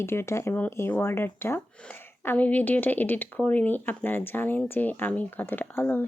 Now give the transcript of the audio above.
ভিডিওটা এবং এই অর্ডারটা। আমি ভিডিওটা এডিট করিনি, আপনারা জানেন যে আমি কতটা অলস।